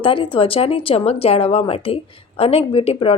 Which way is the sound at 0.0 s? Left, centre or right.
Left.